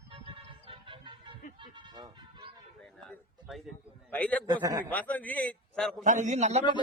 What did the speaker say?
పైది ఎక్కువ వస్తుంది. వస్తుంది సార్. సార్, ఇది నల్ల.